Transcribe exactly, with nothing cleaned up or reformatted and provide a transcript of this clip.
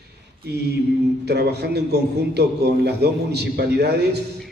Y trabajando en conjunto con las dos municipalidades.